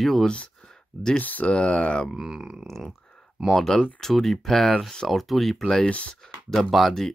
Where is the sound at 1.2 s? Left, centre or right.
Left.